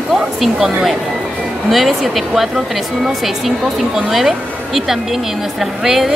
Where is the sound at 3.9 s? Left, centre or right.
Centre.